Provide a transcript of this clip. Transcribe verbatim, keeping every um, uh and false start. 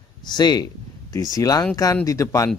C. Disilangkan di depan.